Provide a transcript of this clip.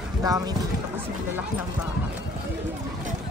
Dami dito kasi lalaki ng bahay.